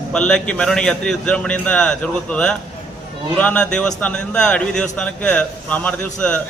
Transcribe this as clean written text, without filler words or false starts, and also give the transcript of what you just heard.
ಪಲ್ಲಕ್ಕಿ ಮೆರವಣಿಗೆ ಅತಿ ವಿಜೃಂಭಣೆಯಿಂದ ಜರುಗುತ್ತದೆ. ಪುರಾಣ ದೇವಸ್ಥಾನದಿಂದ ಅಡವಿ ದೇವಸ್ಥಾನಕ್ಕೆ ಸೋಮವಾರ ದಿವಸ.